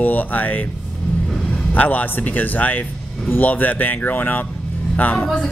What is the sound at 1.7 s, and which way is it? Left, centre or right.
A man's voice, left.